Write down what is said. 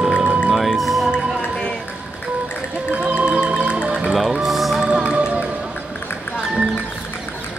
A nice blouse.